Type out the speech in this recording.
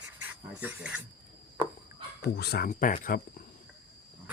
578 ปู่38ครับ